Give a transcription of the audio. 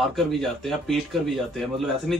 कर भी जाते हैं, पेट कर भी जाते हैं। मतलब ऐसे नहीं।